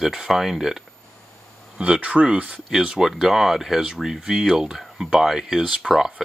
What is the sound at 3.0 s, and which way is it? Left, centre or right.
Speech, centre.